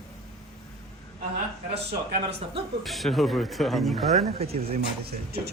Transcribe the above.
Ага, хорошо, камера стоп. Ну, Що ви там? Ти ніколи не хотів займатися?